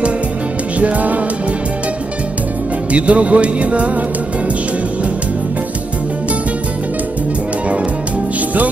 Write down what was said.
Жиана, и другой не надо начинать. Что